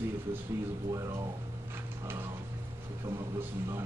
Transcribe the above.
See if it's feasible at all, to come up with some numbers.